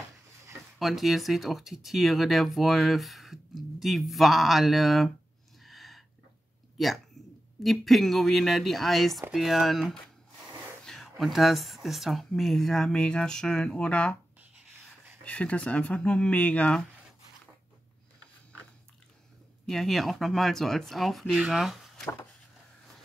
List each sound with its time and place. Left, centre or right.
0.7 s speech: centre
5.6 s a sound: centre
7.2 s a sound: centre
7.6 s speech: centre
15.2 s speech: centre
19.6 s speech: centre